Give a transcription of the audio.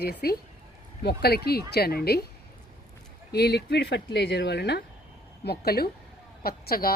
చేసి మొక్కలకి ఇచ్చానండి. ఈ లిక్విడ్ ఫర్టిలైజర్ వలన మొక్కలు పచ్చగా.